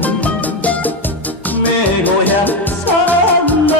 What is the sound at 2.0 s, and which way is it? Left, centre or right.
Music, left.